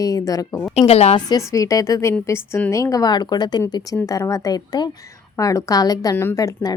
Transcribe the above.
దొరకవు. ఇంకా last sweet అయితే తినిపిస్తుంది. ఇంకా వాడు కూడా తినిపించిన తర్వాత అయితే వాడు కాళ్ళకి దండం పెడుతున్నాడు.